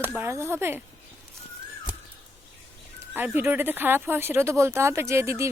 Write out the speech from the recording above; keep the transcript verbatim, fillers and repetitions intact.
বাড়াতে হবে। আর ভিডিওটাতে খারাপ হয় সেটাও তো বলতে হবে যে দিদি।